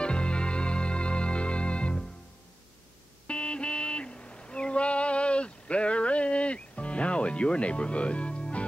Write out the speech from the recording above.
Raspberry! Now in your neighborhood.